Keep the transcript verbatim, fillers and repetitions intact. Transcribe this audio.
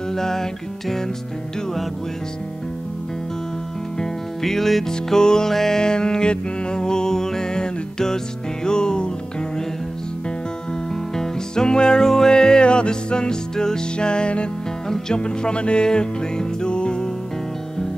Like it tends to do out west. Feel its cold hand getting a hold and a dusty old caress. And somewhere away, oh, the sun's still shining. I'm jumping from an airplane door.